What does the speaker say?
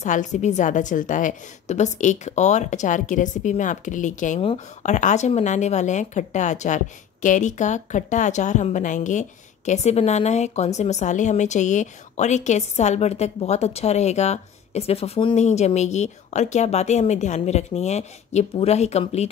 साल से भी ज़्यादा चलता है। तो बस एक और अचार की रेसिपी मैं आपके लिए लेके आई हूँ और आज हम बनाने वाले हैं खट्टा अचार। कैरी का खट्टा अचार हम बनाएंगे। कैसे बनाना है, कौन से मसाले हमें चाहिए और ये कैसे साल भर तक बहुत अच्छा रहेगा, इसमें फफूंद नहीं जमेगी और क्या बातें हमें ध्यान में रखनी है, ये पूरा ही कंप्लीट।